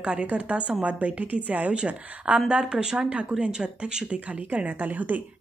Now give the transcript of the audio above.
कार्यकर्ता संवाद बैठकीचे आयोजन आमदार प्रशांत ठाकूर यांच्या अध्यक्षतेखाली करण्यात आले होते.